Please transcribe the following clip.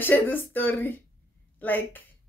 Share this story. Like,